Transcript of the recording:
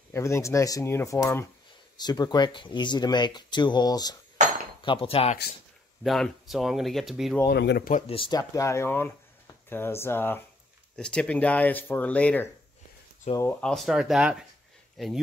Everything's nice and uniform, super quick, easy to make, 2 holes, couple tacks, done. So I'm going to get to bead rolling. I'm going to put this step die on because this tipping die is for later. So I'll start that and you.